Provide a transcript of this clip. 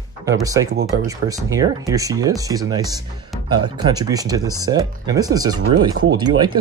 A recyclable garbage person here. Here she is. She's a nice contribution to this set. And this is just really cool. Do you like this?